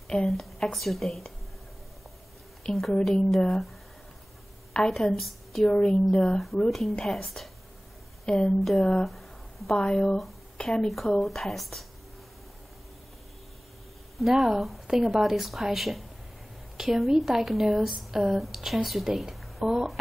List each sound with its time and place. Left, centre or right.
0.1 s speech: centre
2.7 s speech: centre
4.7 s a woman's voice: centre
5.7 s a woman's voice: centre
6.3 s a woman's voice: centre
8.5 s speech: centre
9.0 s a sound: centre
9.8 s a woman's voice: centre
14.1 s speech: centre